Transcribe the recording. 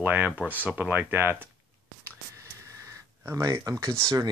Lamp or something like that. I'm considering.